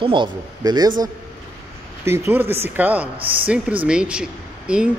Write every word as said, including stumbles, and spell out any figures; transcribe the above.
Automóvel, beleza? Pintura desse carro simplesmente incrível.